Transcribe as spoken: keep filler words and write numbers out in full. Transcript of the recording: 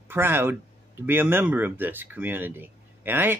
proud to be a member of this community. All right?